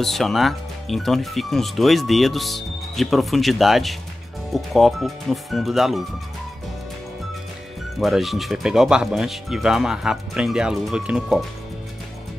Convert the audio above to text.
Posicionar, então ele fica uns 2 dedos de profundidade o copo no fundo da luva. Agora a gente vai pegar o barbante e vai amarrar para prender a luva aqui no copo.